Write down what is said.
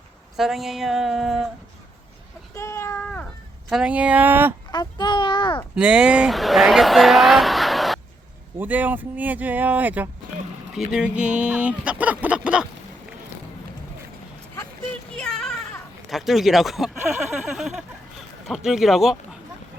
사랑해요. 어때요? 사랑해요. 어때요? 네, 알겠어요. 5대0 승리해줘요. 해줘. 비둘기. 푸닥푸닥 푸닥. 닭둘기야. 닭둘기라고? 닭둘기라고?